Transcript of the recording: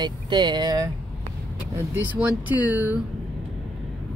Right there. And this one too.